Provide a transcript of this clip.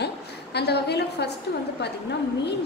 அந்த வகையில் ஃபஸ்ட்டு வந்து பார்த்திங்கன்னா மீன்.